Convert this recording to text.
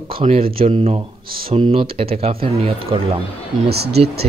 ক্ষণের জন্য সুন্নত এতেকাফের নিয়ত করলাম। মসজিদ।